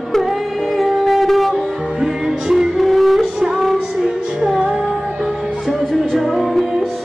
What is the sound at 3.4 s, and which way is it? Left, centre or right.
Music, centre.